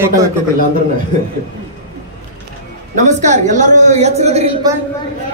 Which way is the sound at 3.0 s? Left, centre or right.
Right.